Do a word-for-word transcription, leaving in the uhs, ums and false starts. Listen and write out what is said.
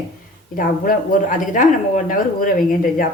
இது அவ்வளோ ஒரு அதுக்கு தான் நம்ம ஒன் ஹவர் ஊற வைங்கன்றது.